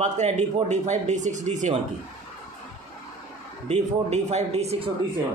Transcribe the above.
बात करें D4, D5, D6, D7 की। D4, D5, D6 और D7।